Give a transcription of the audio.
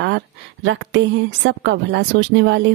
रखते हैं, सबका भला सोचने वाले।